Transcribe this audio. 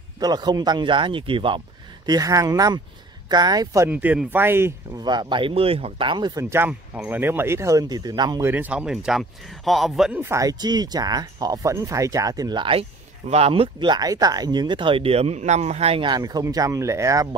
tức là không tăng giá như kỳ vọng, thì hàng năm cái phần tiền vay và 70 hoặc 80%, hoặc là nếu mà ít hơn thì từ 50 đến 60%, họ vẫn phải chi trả, họ vẫn phải trả tiền lãi. Và mức lãi tại những cái thời điểm năm 2007.